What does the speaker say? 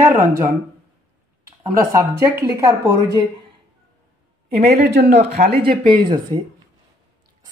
রঞ্জন, আমরা সাবজেক্ট লেখার পর যে ইমেইলের জন্য খালি যে পেজ আছে।